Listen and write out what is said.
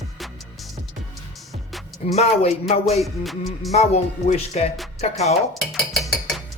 Małą łyżkę kakao.